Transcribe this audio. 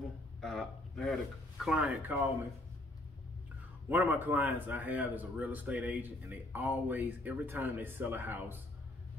I had a client call me. One of my clients I have is a real estate agent, and they always, every time they sell a house,